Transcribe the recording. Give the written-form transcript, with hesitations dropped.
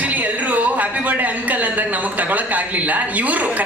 ಎಲ್ರು happy birthday uncle ಅಂದಾಗ ನಮಗ್ ತಗೊಳಕ್ ಆಗ್ಲಿಲ್ಲ. ಇವರು.